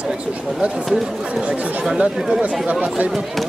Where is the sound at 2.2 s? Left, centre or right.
Centre.